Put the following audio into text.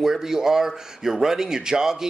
Wherever you are, you're running, you're jogging.